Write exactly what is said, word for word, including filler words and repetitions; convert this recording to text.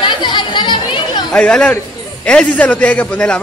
Ayúdale a abrirlo. Ayúdale a abrir. Ese sí se lo tiene que poner la mano.